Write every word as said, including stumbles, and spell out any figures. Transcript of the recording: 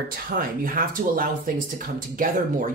Time. You have to allow things to come together more.